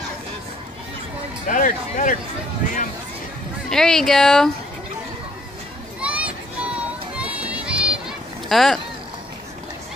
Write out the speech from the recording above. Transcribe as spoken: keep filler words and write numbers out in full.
Better, better, Sam. There you go. Up.